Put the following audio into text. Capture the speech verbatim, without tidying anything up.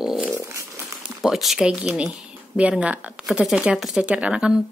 pouch kayak gini biar nggak ketercecer tercecer, karena kan.